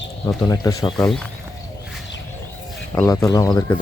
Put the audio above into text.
নতুন একটা সকাল। আল্লাহ তাআলা আমাদেরকে।